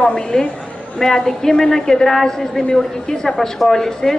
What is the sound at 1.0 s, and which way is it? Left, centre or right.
A woman's voice, centre.